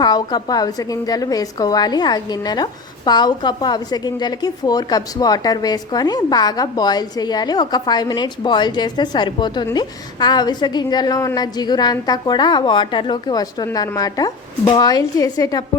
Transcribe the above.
పావు కప్పు అవిసె గింజలు వేసుకోవాలి. ఆ గిన్నెలో పావు కప్పు అవిసె గింజలకి 4 కప్స్ వాటర్ వేసుకొని బాగా బాయిల్ చేయాలి. ఒక 5 మినిట్స్ బాయిల్ చేస్తే సరిపోతుంది. ఆ అవిసె గింజల్లో ఉన్న జిగురు అంతా కూడా ఆ వాటర్లోకి వస్తుందన్నమాట. బాయిల్ చేసేటప్పుడు.